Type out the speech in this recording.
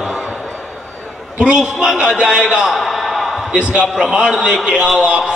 Proof मांगा जाएगा, इसका प्रमाण लेके आओ आप।